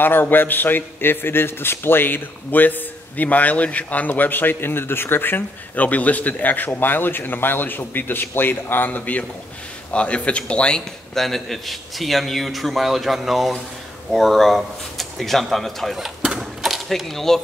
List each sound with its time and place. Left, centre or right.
0.0 s a man's voice: left
11.1 s a man's voice: centre
16.2 s a sound: centre